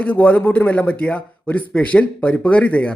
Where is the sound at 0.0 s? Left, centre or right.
Left.